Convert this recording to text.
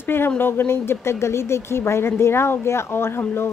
फिर हम लोगों ने जब तक गली देखी, बाहर अंधेरा हो गया और हम लोग।